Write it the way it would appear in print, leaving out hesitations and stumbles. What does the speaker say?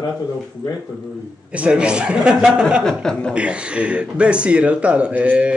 Tratto da un fumetto lui. E sarebbe No, no, Beh sì, in realtà.